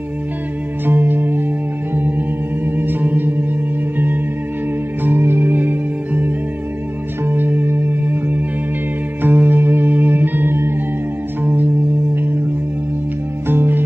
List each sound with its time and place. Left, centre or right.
0.8 s music: right
2.0 s singing bowl: right
5.0 s music: right
11.4 s music: right
13.5 s music: right